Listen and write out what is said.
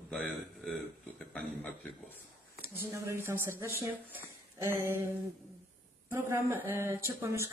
Oddaję tutaj pani Marcie głos. Dzień dobry, witam serdecznie. Program Ciepłe Mieszkanie.